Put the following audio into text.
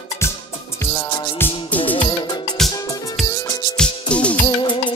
लाई है तुम्हें।